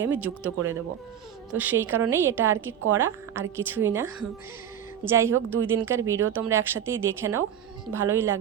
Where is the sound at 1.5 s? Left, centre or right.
Centre.